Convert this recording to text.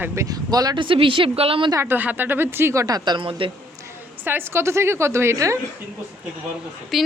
থাকবে। গলাটা হচ্ছে ভি শেপ গলার মধ্যে, হাতাটা হবে থ্রি কট হাতার মধ্যে। সাইজ কত থেকে কত ভাই এটা? 3 বছর থেকে 12 বছর। 3।